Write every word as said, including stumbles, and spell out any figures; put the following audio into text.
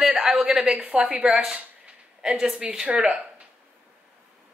I will get a big fluffy brush and just be sure to